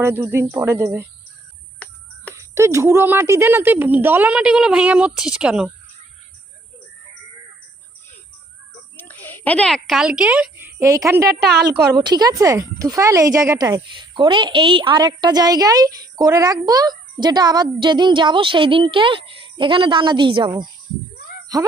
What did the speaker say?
দুদিন পরে দেবে। তুই ঝুড়ো মাটি দে না, তুই দলা মাটিগুলো ভেঙে মরছিস কেন? এ দেখ, কালকে এইখানটা একটা আল করবো, ঠিক আছে তুফাইল? এই জায়গাটায় করে এই আর একটা জায়গায় করে রাখবো, যেটা আবার যেদিন যাব সেই দিনকে এখানে দানা দিয়ে যাব। হবে।